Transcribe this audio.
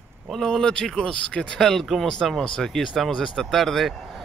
Hola, hola chicos, ¿qué tal? ¿Cómo estamos? Aquí estamos esta tarde.